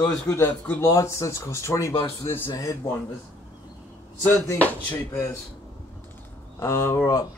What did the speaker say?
Always good to have good lights. That's cost 20 bucks for this and a head one. But certain things are cheap as. Alright.